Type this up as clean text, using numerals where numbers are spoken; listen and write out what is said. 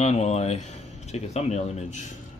On while I take a thumbnail image.